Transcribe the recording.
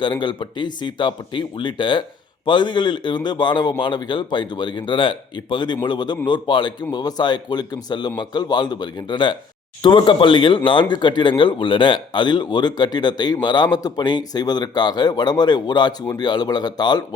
கருங்கல்பட்டி, சீத்தாப்பட்டி உள்ளிட்ட பகுதிகளில் இருந்து மாணவ மாணவிகள் பயின்று வருகின்றனர். இப்பகுதி முழுவதும் நூற்பாலைக்கும் விவசாய கூலிக்கும் செல்லும் மக்கள் வாழ்ந்து வருகின்றனர். துவக்க பள்ளியில் 4 கட்டிடங்கள் உள்ளன. அதில் ஒரு கட்டிடத்தை மராமத்து பணி செய்வதற்காக வடமரை ஊராட்சி ஒன்றிய அலுவலகத்தால்